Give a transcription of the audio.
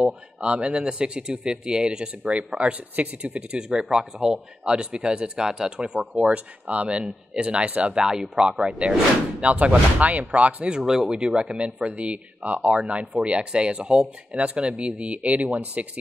And then the 6258 is just a great, or 6252 is a great proc as a whole, just because it's got 24 cores and is a nice value proc right there. So now let's talk about the high-end procs, and these are really what we do recommend for the R940Xa as a whole, and that's going to be the 8160